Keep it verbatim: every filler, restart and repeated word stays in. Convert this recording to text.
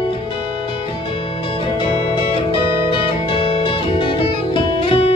(no speech)